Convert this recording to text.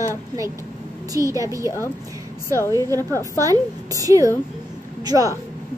Like TWO. So you're gonna put fun to draw.